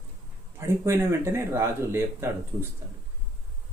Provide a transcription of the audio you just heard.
పడిపోయిన వెంటనే రాజు లేపుతాడు, చూస్తాడు.